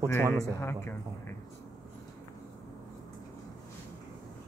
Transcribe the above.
보충하면서 해. 할게요. 어. 네.